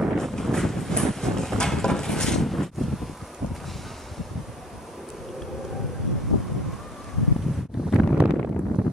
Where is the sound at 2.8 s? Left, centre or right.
Centre.